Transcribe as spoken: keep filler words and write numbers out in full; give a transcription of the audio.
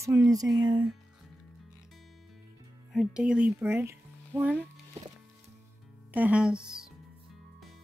This one is a, uh, a daily bread one that has.